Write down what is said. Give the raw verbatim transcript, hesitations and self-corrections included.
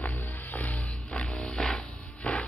(no speech)